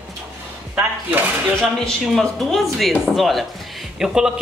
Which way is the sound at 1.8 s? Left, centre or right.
Centre.